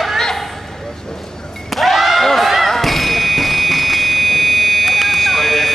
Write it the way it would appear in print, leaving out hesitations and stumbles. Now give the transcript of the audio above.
失敗です。